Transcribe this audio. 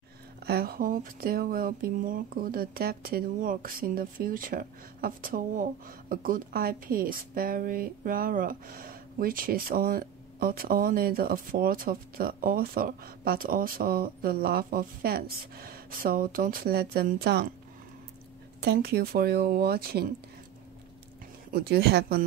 I hope there will be more good adapted works in the future. After all, a good IP is very rare, which is not only the effort of the author, but also the love of fans. So don't let them down. Thank you for your watching. Would you have a